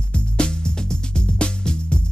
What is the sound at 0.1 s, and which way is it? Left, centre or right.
Music, left.